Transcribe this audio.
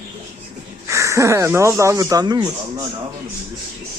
Ne oldu abi, utandın mı? Vallahi ne yapalım?